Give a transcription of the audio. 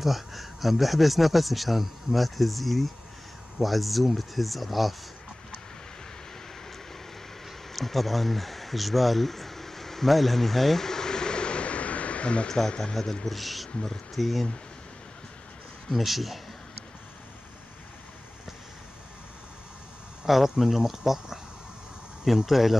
عم بحبس نفس مشان ما تهز ايدي، وعالزوم بتهز أضعاف. طبعا جبال ما إلها نهاية. أنا طلعت على هذا البرج مرتين مشي، عرضت منه مقطع بينطلع.